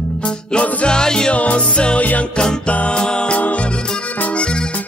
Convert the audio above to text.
Los gallos se oían cantar.